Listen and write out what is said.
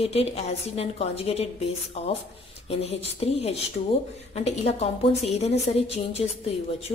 Acid and conjugated base of NH3 H2O అంటే ఇలా compounds ఏదైనా సరే చేంజ్ చేస్తూ ఇవ్వచ్చు.